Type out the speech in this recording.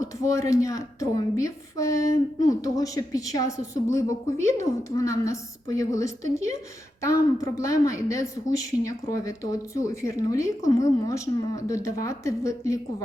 Утворення тромбів, ну, того, що під час особливо ковіду, от вона в нас появилась тоді, там проблема йде згущення крові, то цю ефірну олійку ми можемо додавати в лікування.